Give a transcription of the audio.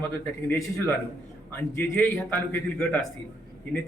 त्या ठिकाणी यशस्वी झालो आणि जे जे ह्या तालुक्यातील गट असतील.